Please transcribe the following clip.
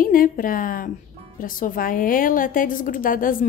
Né, pra sovar ela, até desgrudar das